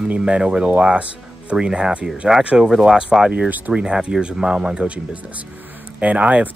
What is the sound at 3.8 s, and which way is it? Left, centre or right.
Speech, centre.